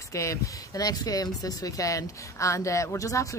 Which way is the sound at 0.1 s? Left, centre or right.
Left.